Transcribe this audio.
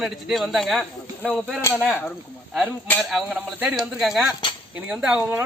அடிச்சுட்டே வந்தாங்க. அண்ணா, உங்க பேர் என்னண்ணா? அருண்குமார். அருண்குமார். அவங்க நம்மளை தேடி வந்திருக்காங்க. இன்னைக்கு வந்து அவங்களோட.